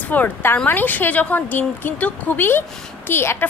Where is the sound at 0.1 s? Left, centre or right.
Left.